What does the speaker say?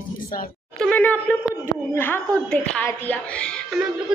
तो मैंने आप लोग को दूल्हा को दिखा दिया। हम आप लोग को।